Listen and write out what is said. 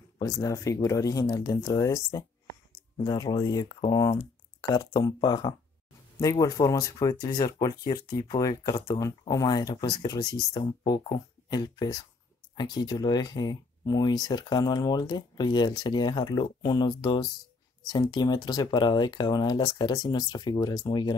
pues la figura original dentro de este. La rodeé con cartón paja. De igual forma se puede utilizar cualquier tipo de cartón o madera pues que resista un poco el peso. Aquí yo lo dejé muy cercano al molde. Lo ideal sería dejarlo unos 2 centímetros separado de cada una de las caras si nuestra figura es muy grande.